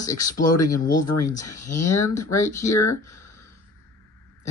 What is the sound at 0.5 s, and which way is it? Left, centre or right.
Speech, left.